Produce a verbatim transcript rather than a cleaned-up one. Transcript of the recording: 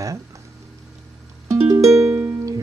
That.